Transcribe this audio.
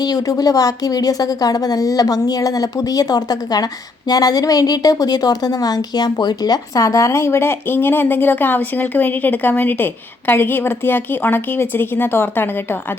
യൂട്യൂബിലെ ബാക്കി വീഡിയോസൊക്കെ കാണുമ്പോൾ നല്ല ഭംഗിയുള്ള നല്ല പുതിയ തോർത്തൊക്കെ കാണാം. ഞാൻ അതിന് വേണ്ടിയിട്ട് പുതിയ തോർത്തൊന്നും വാങ്ങിക്കാൻ പോയിട്ടില്ല. സാധാരണ ഇവിടെ ഇങ്ങനെ എന്തെങ്കിലുമൊക്കെ ആവശ്യങ്ങൾക്ക് വേണ്ടിയിട്ട് എടുക്കാൻ വേണ്ടിയിട്ടേ കഴുകി വൃത്തിയാക്കി ഉണക്കി വെച്ചിരിക്കുന്ന തോർത്താണ് കേട്ടോ.